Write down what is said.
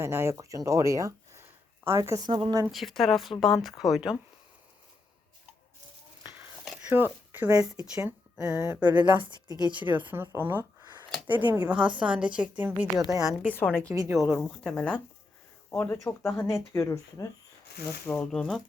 Hani ayak ucunda oraya. Arkasına bunların çift taraflı bant koydum. Şu küvez için böyle lastikli geçiriyorsunuz onu. Dediğim gibi hastanede çektiğim videoda, yani bir sonraki video olur muhtemelen. Orada çok daha net görürsünüz nasıl olduğunu.